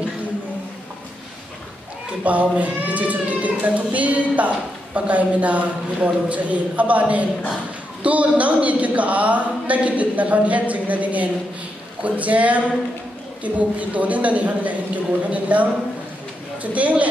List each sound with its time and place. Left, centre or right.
2.2 s a woman's voice: right
16.7 s a woman's voice: right